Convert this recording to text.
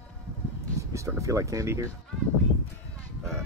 You starting to feel like candy here?